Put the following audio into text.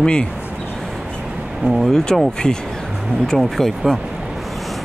이 1.5P, 1.5P가 있고요.